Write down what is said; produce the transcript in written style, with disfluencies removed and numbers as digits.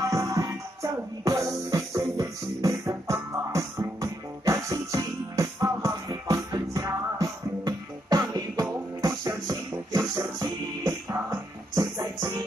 找一个最原始的方法，让心情好好的放个假。当一个不小心又想起他，就在。